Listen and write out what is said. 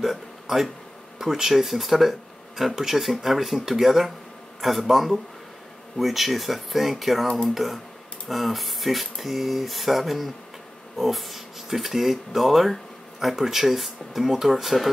That I purchased, instead of purchasing everything together as a bundle, which is I think around $57 or $58, I purchased the motor separately.